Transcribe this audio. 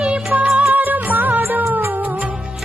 ಪಾರು ಮಾಡು.